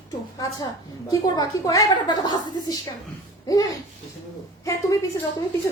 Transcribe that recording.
আচ্ছা, কি করবা, কি করবা? এই বেটা বেটা, ভাস দিতেছিস কেন? হ্যাঁ, তুমি পিছে যাও, তুমি পিছে।